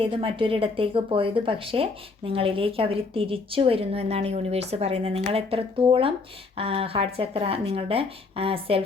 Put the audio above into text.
ചെയ്ത് മറ്റൊരിടത്തേക്ക് പോയത്, പക്ഷേ നിങ്ങളിലേക്ക് അവർ തിരിച്ചു വരുന്നു എന്നാണ് യൂണിവേഴ്സ് പറയുന്നത്. നിങ്ങൾ എത്രത്തോളം ഹാർട്ട് ചക്ര, നിങ്ങളുടെ സെൽഫ്.